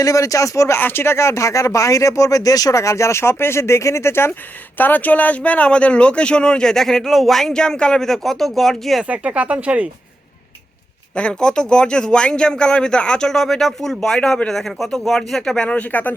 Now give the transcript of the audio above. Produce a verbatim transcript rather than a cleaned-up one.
Delivery charge পড়বে আশি টাকা, ঢাকার বাইরে পড়বে দেড়শো টাকা। আর যারা শপে এসে দেখে নিতে চান, তারা চলে আসবেন আমাদের লোকেশন অনুযায়ী। দেখেন, এটা হলো ওয়াইন জাম কালার ভিতরে কত গর্জিয়াস একটা কাতান শাড়ি। দেখেন কত gorgeous wine জাম কালার ভিতরে। আঁচলটা হবে এটা, ফুল বডিটা হবে এটা। দেখেন কত গর্জিয়াস একটা বেনারসি কাতান।